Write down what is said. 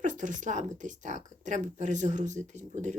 Просто розслабитись, так, треба перезагрузитись буде.